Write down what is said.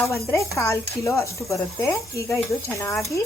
ಅಂದರೆ 1/4 ಕಿಲೋ ಅಷ್ಟು ಬರುತ್ತೆ. ಈಗ ಇದು ಚೆನ್ನಾಗಿ.